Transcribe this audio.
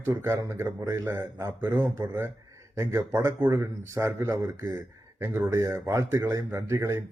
கோயம்புத்தூர்காரனுங்கிற முறையில் நான் பெருமைப்படுறேன். எங்க படக்குழுவின் சார்பில் அவருக்கு எங்களுடைய வாழ்த்துக்களையும் நன்றிகளையும்.